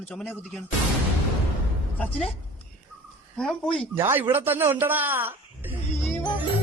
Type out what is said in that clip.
ചുമലെ കുത്തിക്കാണ്. സച്ചിനെ, ഞാൻ പോയി. ഞാൻ ഇവിടെ തന്നെ ഉണ്ടടാ.